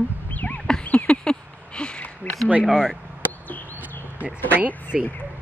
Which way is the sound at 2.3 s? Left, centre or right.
Left.